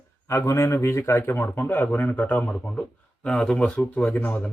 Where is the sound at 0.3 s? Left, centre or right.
Left.